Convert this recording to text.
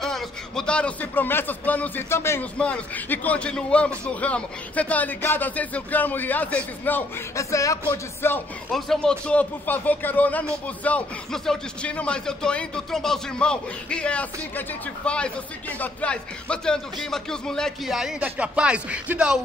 Anos, mudaram-se promessas, planos e também os manos. E continuamos no ramo. Cê tá ligado, às vezes eu clamo e às vezes não. Essa é a condição. O seu motor, por favor, carona no busão. No seu destino, mas eu tô indo trombar os irmãos. E é assim que a gente faz, eu seguindo atrás, mostrando rima que os moleque ainda é capaz de dar o